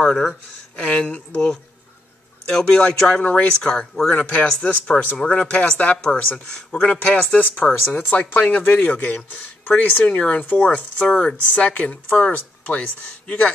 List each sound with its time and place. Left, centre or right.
0.0 s speech: centre
0.7 s speech: centre
5.3 s speech: centre
6.8 s speech: left